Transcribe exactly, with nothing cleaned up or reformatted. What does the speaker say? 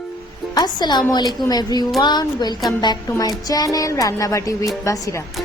আসসালামু আলাইকুম everyone, welcome back to my channel Rannabati with Basira.